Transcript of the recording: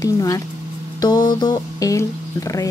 Continuar todo el